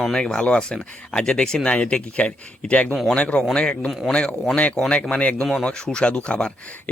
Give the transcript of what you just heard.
অনেক ভালো আছেন। আজ যে দেখছি না এটা কি খাই, এটা একদম অনেক অনেক একদম অনেক অনেক অনেক মানে একদম অনেক সুস্বাদু খাবার।